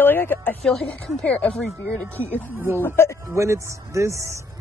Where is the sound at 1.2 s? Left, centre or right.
Centre.